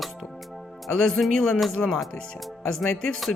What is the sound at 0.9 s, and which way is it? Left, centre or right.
Speech, centre.